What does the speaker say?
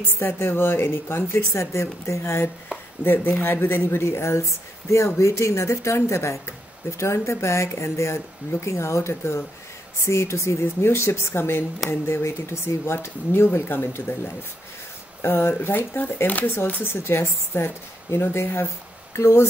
That there were, any conflicts that they had with anybody else. They are waiting now. They've turned their back. They've turned their back and they are looking out at the sea to see these new ships come in, and they're waiting to see what new will come into their life. Right now, the Empress also suggests that, you know, they have closed